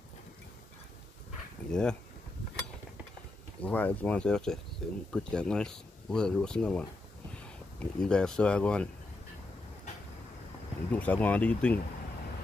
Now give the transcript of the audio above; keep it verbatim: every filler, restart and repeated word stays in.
Yeah. Vibes, man, say, say, pretty and nice. Well roasting, man. You guys so I go on. You just go on do your thing.